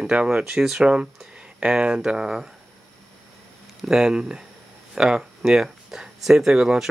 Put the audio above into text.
Download, choose from, and then, yeah, same thing with Launcher.